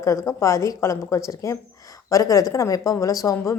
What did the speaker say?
வறுக்கிறதுக்கும் பாதி குழம்புக்கு வச்சுருக்கேன். வறுக்கிறதுக்கு நம்ம எப்பவும் போல் சோம்பு,